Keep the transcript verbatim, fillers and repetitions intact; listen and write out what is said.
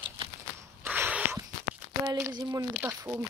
Well, it was in one of the buff form.